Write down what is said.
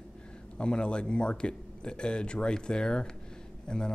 I'm gonna like mark it the edge right there, and then